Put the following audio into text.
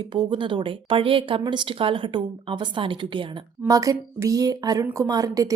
പോകുന്നതോടെ പഴയ കമ്മ്യൂണിസ്റ്റ് കാലഘട്ടവും അവസാനിക്കുകയാണ്. മകൻ VA അരുൺകുമാറിന്റെ.